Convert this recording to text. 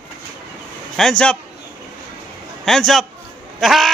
Hands up. Hands up.